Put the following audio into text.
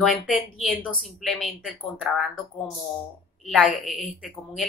No entendiendo simplemente el contrabando como un